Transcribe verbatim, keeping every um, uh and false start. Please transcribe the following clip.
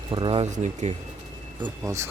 Праздники. Пасха.